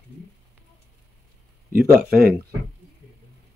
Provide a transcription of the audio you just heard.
You've got fangs.